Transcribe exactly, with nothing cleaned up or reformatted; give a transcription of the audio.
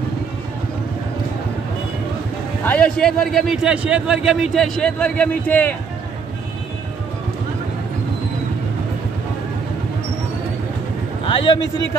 आयो शेत वर्गे मीठे, शेत वर्गे मीठे, शेत वर्गे मीठे। आयो मिश्री।